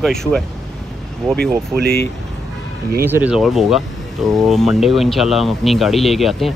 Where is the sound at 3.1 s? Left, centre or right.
Centre.